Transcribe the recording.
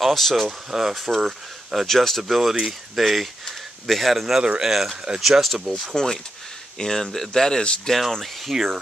Also, for adjustability, they had another adjustable point, and that is down here.